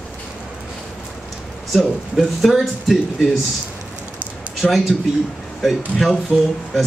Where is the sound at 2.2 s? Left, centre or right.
Centre.